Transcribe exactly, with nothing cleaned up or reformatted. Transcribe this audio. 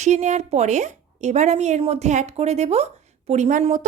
মিশিয়ে নেওয়ার পরে এবার আমি এর মধ্যে অ্যাড করে দেব পরিমাণ মতো।